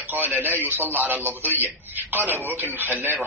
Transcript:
قال: لا يصلى على اللفظية. قال أبو بكر الخلال.